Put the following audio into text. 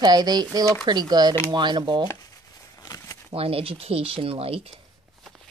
Okay, they look pretty good and wineable. Wine education-like.